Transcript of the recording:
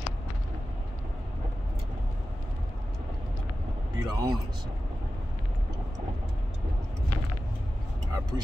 Be the owners. I appreciate.